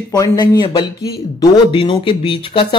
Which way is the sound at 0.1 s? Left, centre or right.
Centre.